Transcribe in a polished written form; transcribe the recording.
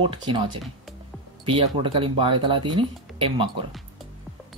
කියන වචනේ. P අකුරට කලින් භාවිතලා තියෙන්නේ M අකුර.